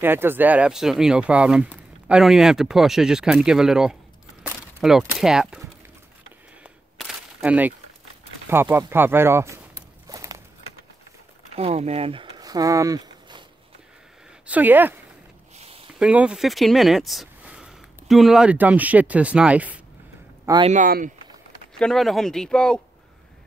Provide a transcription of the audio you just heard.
Yeah, it does that absolutely no problem. I don't even have to push. I just kind of give a little tap, and they pop right off. Oh man. So yeah, been going for 15 minutes, doing a lot of dumb shit to this knife. I'm gonna run to Home Depot.